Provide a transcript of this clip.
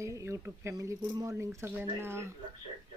YouTube family, good morning सगळ्यांना.